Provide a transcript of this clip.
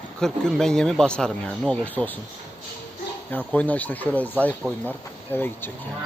40 gün ben yemi basarım yani, ne olursa olsun. Yani koyunlar işte şöyle zayıf koyunlar eve gidecek yani.